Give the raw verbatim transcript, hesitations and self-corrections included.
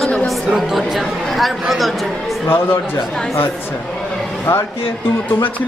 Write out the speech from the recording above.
দরজা আর ভালো দরজা। ভালো দরজা, আচ্ছা। আর কে তোমরা ছিলে?